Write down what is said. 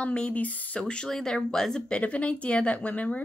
Maybe socially there was a bit of an idea that women were